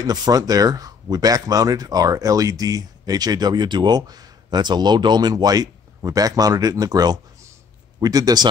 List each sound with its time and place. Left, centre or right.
0.0 s speech: right